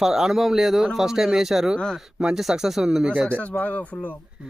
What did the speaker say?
అనుభవం లేదు, first time వేశారు, మంచి సక్సెస్ ఉంది మీకు అయితే. సక్సెస్ బాగా ఫుల్.